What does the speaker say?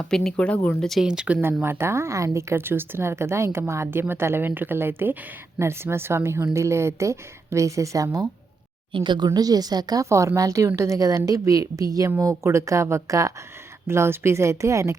పిన్ని కూడా గుండు చేయించుకుందనమాట. అండ్ ఇక్కడ చూస్తున్నారు కదా, ఇంకా మా ఆద్యమ్మ తల వెంట్రుకలు అయితే నరసింహస్వామి హుండీలో అయితే వేసేసాము. ఇంకా గుండు చేశాక ఫార్మాలిటీ ఉంటుంది కదండి, బియ్యము, కుడక, వక్క, బ్లౌజ్ పీస్ అయితే ఆయన.